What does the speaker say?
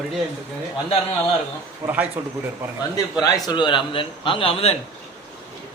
ரெடியாக இருக்காரு. வந்தாருன்னா நல்லா இருக்கும். ஒரு ஹாய் சொல்லிட்டு போயிட்டு இருப்பாருங்க. வந்து இப்போ ராய் சொல்லுவார் அமுதன். வாங்க அமுதன்.